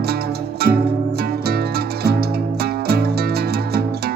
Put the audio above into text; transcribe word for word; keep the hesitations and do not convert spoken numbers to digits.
(no speech)